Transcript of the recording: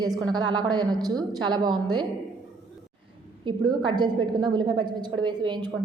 చేసుకున్నాం కదా, అలా కూడా తినొచ్చు, చాలా బాగుంది. ఇప్పుడు కట్ చేసి పెట్టుకున్న ఉల్లిపాయ పచ్చిమిర్చి కూడా వేసి వేయించుకుంటున్నాను.